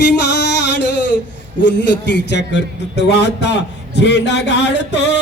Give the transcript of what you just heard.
अभिमान, उन्नतीच्या कर्तृत्वाचा झेंडा गाडतो.